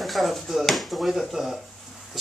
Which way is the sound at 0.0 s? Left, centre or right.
Centre.